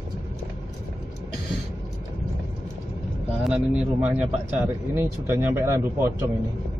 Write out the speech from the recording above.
Kanan ini rumahnya Pak Cari. Ini sudah nyampe Randu Pocong ini.